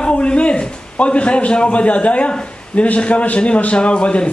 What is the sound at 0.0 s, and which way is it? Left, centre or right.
A man's voice, left.